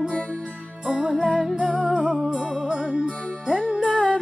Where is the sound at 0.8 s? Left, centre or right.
Right.